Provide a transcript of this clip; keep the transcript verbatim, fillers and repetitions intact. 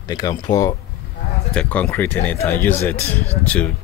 They can pour the concrete in it and use it to.